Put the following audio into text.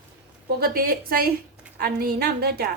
ปกติใส่อันนี้น้ำเด้อจ้ะ